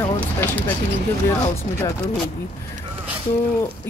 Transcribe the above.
और special packing इनके ware house में जाकर होगी। तो।